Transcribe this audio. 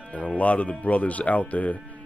And a lot of the brothers out there.